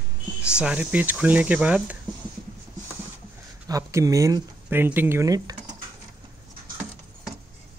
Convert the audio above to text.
सारे पेज खुलने के बाद आपकी main printing unit.